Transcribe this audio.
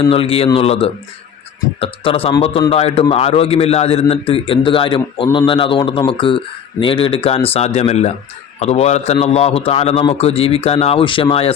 നൽകി എന്നുള്ളത്. എത്ര സമ്പത്തുണ്ടായിട്ടും ആരോഗ്യമില്ലാതിരുന്നിട്ട് എന്ത് കാര്യം? ഒന്നും തന്നെ അതുകൊണ്ട് നമുക്ക് നേടിയെടുക്കാൻ സാധ്യമല്ല. അതുപോലെ തന്നെ അള്ളാഹു തആല നമുക്ക് ജീവിക്കാൻ ആവശ്യമായ